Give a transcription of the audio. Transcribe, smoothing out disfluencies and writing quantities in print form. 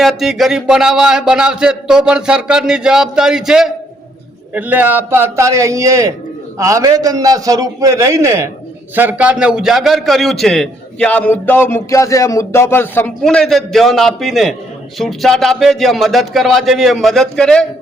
અતિ ગરીબ બનાવશે તો પણ સરકારની જવાબદારી છે. એટલે આપ અત્યારે અહીંયા આવેદનના સ્વરૂપે રહીને સરકારને ઉજાગર કર્યું છે કે આ મુદ્દાઓ મૂક્યા છે, એ મુદ્દા પર સંપૂર્ણ રીતે ધ્યાન આપીને છૂટછાટ આપે, જે મદદ કરવા જેવી એ મદદ કરે.